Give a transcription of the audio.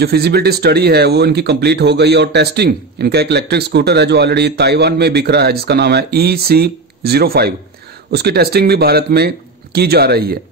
जो feasibility study है वो इनकी कंप्लीट हो गई और टेस्टिंग, इनका एक इलेक्ट्रिक स्कूटर है जो ऑलरेडी ताइवान में बिक रहा है जिसका नाम है EC05, उसकी टेस्टिंग भी भारत में की जा रही है।